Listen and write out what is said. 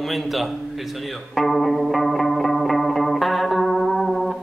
Aumenta el sonido.